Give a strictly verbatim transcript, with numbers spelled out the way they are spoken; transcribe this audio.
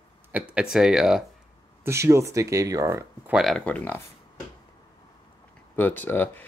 I'd, I'd say uh, the shields they gave you are quite adequate enough. But uh,